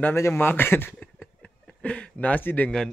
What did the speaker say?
Dan aja makan nasi dengan.